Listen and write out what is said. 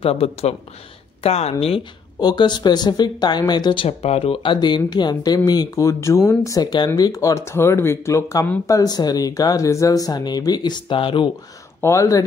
ప్రభుత్వం. కానీ ఒక స్పెసిఫిక్ టైం అయితే చెప్పారు. అదేంటి అంటే మీకు June second week or third వీక్లో కంపల్సరీగా రిజల్ట్స్ అనేవి ఇస్తారు. ఆల్రెడీ.